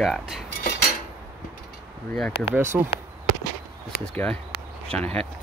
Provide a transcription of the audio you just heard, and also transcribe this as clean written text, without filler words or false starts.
Got reactor vessel. That's this guy. Trying to